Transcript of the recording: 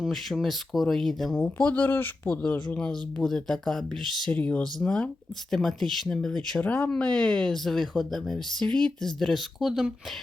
Тому що ми скоро їдемо у подорож. Подорож у нас буде така більш серйозна, з тематичними вечорами, з виходами в світ, з дрес-кодом.